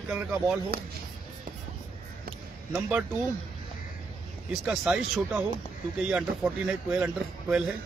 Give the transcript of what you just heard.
Colour का ball हो। Number 2, इसका साइज छोटा हो, क्योंकि ये अंडर 14 है, 12 अंडर 12 है।